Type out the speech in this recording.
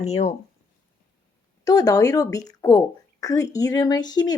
또 너희로 믿고 그 이름을 힘입.